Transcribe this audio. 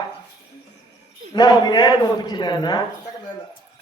నా మీ నాయన పంపించినా.